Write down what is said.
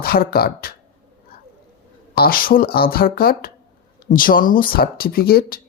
আধার card, আসল আধার card, জন্ম certificate.